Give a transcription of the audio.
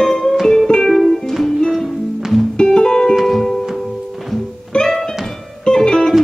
(no speech)